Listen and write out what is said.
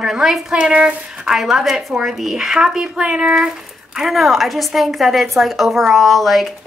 Life Planner. I love it for the Happy Planner. I don't know, I just think that it's like overall like